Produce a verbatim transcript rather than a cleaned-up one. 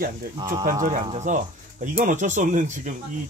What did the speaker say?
안 돼요. 이쪽 아. 관절이 안 돼서 그러니까 이건 어쩔 수 없는 지금 이.